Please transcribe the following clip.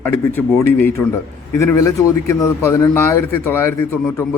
അടുപ്പിച്ച് body weight ഉണ്ട്. ഇതിന് വില ചോദിക്കുന്നത് 18,999.